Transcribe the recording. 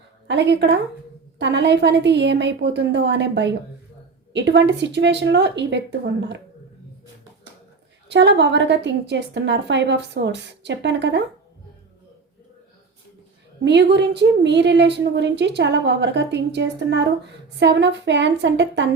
అలాగే ఇక్కడ తన లైఫ్ అనేది ఏమైపోతుందో అనే భయం. ఇటువంటి సిచ్యువేషన్లో ఈ వ్యక్తి ఉన్నారు. చాలా ఓవర్గా థింక్ చేస్తున్నారు. Five of swords చెప్పాను కదా, మీ గురించి, మీ రిలేషన్ గురించి చాలా ఓవర్గా థింక్ చేస్తున్నారు. Seven of wands అంటే తన.